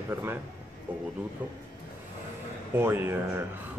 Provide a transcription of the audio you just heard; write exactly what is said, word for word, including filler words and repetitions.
Per me, ho goduto. Poi eh,